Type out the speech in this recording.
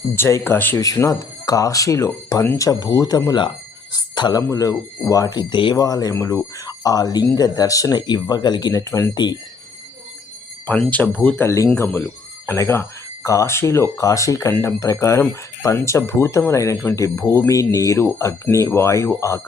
జై కాశీ విశ్వనాథ్. కాశీలో పంచభూతముల స్థలములు, వాటి దేవాలయములు, ఆ లింగ దర్శన ఇవ్వగలిగినటువంటి పంచభూత లింగములు అనగా కాశీలో కాశీఖండం ప్రకారం పంచభూతములైనటువంటి భూమి, నీరు, అగ్ని, వాయువు,